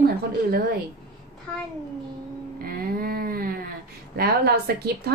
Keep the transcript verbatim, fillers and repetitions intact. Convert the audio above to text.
เหมือนคนอื่นเลย ท่อนนี้ อ่าแล้วเรา skip ท่อน